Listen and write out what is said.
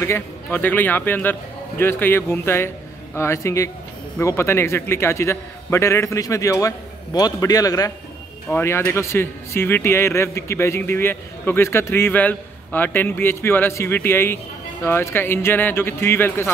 करके। और देख लो यहाँ पे अंदर जो इसका ये घूमता है, I think एक मेरे को पता नहीं एग्जैक्टली क्या चीज़ है, बट ये रेड फिनिश में दिया हुआ है, बहुत बढ़िया लग रहा है। और यहाँ देख लो CVTI रेव की बैजिंग दी हुई है, क्योंकि इसका 3 valve 10 bhp वाला CVTI इसका इंजन है, जो कि 3 वेल्व के साथ।